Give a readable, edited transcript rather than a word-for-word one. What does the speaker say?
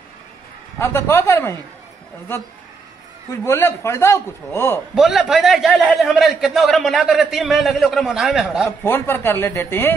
अब तो का करबही? तो कुछ बोलले फायदा हो कुछ हो? बोलले फायदा है, जाए ले हमरा कितना ओकरा मना करके 3 महीना लगले ओकरा मनावे में हमरा। तो फोन पर कर ले डेटिंग।